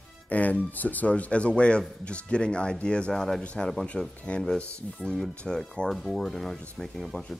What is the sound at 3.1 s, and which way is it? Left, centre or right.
Speech, centre.